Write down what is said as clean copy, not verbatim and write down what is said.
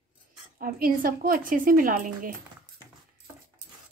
अब इन सबको अच्छे से मिला लेंगे।